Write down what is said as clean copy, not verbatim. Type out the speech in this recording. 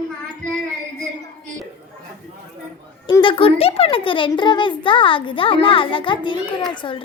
ஆற்றல் அரிது. இந்த குட்டி பொண்ணுக்கு 2.5 வயசு தான் ஆகுது. ஆனால் அழகாக திருக்குறள் சொல்கிறா.